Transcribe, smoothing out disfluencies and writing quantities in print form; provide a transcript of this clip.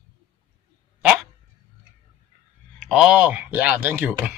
Huh? Oh, yeah, thank you.